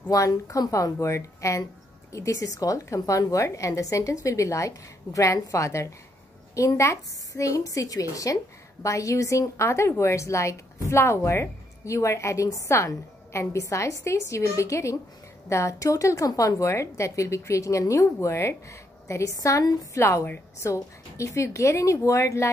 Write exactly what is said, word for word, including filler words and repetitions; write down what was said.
One compound word, and this is called compound word, and the sentence will be like grandfather. In that same situation, by using other words like flower, you are adding sun, and besides this you will be getting the total compound word that will be creating a new word, that is sunflower. So if you get any word like